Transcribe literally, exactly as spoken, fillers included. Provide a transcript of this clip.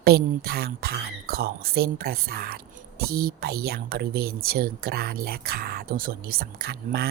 เป็นทางผ่านของเส้นประสาทที่ไปยังบริเวณเชิงกรานและขาตรงส่วนนี้สำคัญมาก